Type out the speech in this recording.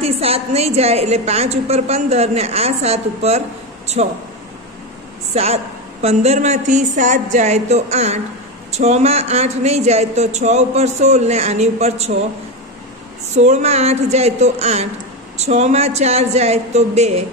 7 નહીં જાય એટલે 5 ઉપર 15 ને આ 7 ઉપર 6. 7, 15માંથી 7 જાય તો 8, 6માં 8 નહીં જાય તો 6 ઉપર 16 ને આની ઉપર 6, 16માં 8 જાય તો 8, 6માં 4 જાય તો 2.